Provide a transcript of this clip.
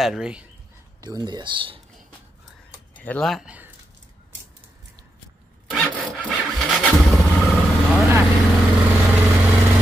Battery doing this. Headlight. All right.